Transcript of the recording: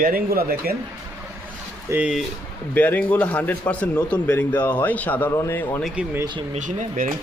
বেয়ারিংগুলো দেখেন, এই বেয়ারিংগুলো 100% নতুন বেয়ারিং দেওয়া হয়। সাধারণে অনেকেই মেশিনে বেয়ারিং।